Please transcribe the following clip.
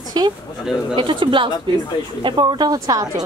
এটা হচ্ছে blouse piece, এরপর ওটা হচ্ছে আঁচল।